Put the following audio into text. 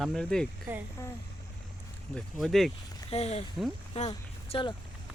সামনের দিক? হ্যাঁ। ওই দিক? হ্যাঁ হ্যাঁ। হুম? হ্যাঁ, চলো।